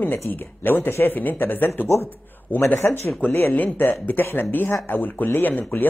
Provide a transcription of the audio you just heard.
النتيجة. لو انت شايف ان انت بذلت جهد وما دخلتش الكلية اللي انت بتحلم بيها أو الكلية من الكليات.